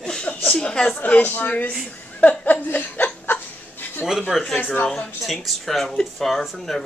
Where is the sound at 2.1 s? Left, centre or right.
Left.